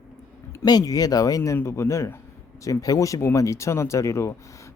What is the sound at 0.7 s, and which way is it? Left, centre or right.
Speech, left.